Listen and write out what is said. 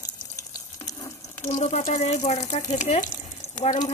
কুমড়ো পাতার এই বড়াটা খেতে গরম।